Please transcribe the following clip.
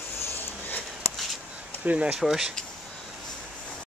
Pretty nice Porsche.